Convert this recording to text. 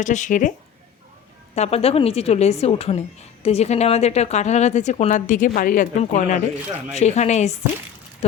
সেরে তারপর দেখো নিচে চলে এসেছে উঠোনে। তো যেখানে আমাদের একটা কাঁঠাল গাছ আছে কোনার দিকে, বাড়ির একদম কর্নারে, সেখানে এসেছি। তো।